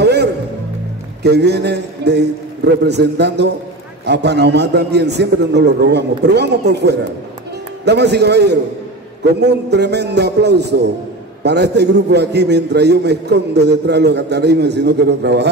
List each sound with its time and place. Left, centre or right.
0.0 s music: right
1.2 s a man's voice: right